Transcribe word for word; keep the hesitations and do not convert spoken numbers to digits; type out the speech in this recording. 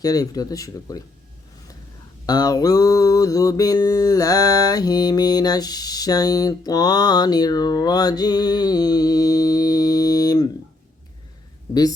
এই ভিডিওতে শুরু করি। আউযু বিল্লাহি মিনাশ শাইতানির রাজিম।